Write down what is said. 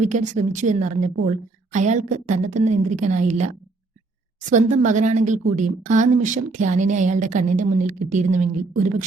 ശ്രമിച്ചു എന്നറിഞ്ഞപ്പോൾ അയാൾക്ക് തന്നെ തന്നെ നിയന്ത്രിക്കാനായില്ല. സ്വന്തം മകനാണെങ്കിൽ കൂടിയും ആ നിമിഷം ധ്യാനിനെ അയാളുടെ കണ്ണിന്റെ മുന്നിൽ കിട്ടിയിരുന്നുവെങ്കിൽ ഒരുപക്ഷെ.